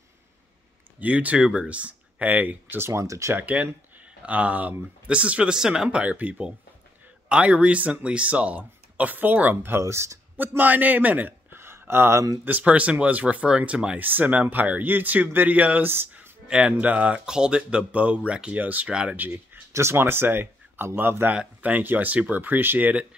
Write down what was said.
YouTubers, hey, just wanted to check in. This is for the SimEmpire people. I recently saw a forum post with my name in it. This person was referring to my SimEmpire YouTube videos and called it the Bo Recchio strategy. Just want to say, I love that. Thank you. I super appreciate it.